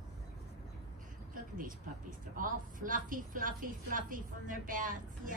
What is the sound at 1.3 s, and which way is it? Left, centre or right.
A woman's voice, right.